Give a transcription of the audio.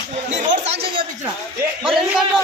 నీ road sanction చేయించిన మరి ఎందుకంటే.